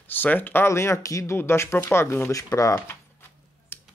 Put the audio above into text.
Certo? Além aqui das propagandas para